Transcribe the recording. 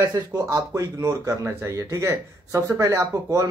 Message को आपको ignore करना चाहिए, ठीक है। सबसे पहले आपको कॉल